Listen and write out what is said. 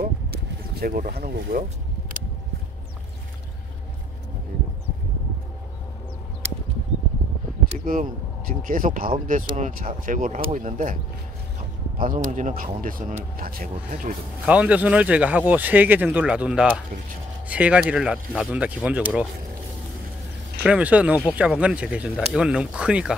그래서 제거를 하는 거고요. 지금 계속 가운데 순을 제거를 하고 있는데, 반송윤지는 가운데 순을 다 제거를 해줘야 됩니다. 가운데 순을 제가 하고 세 개 정도를 놔둔다. 그렇죠. 세 가지를 놔둔다 기본적으로. 그러면서 너무 복잡한 건 제거해준다. 이건 너무 크니까.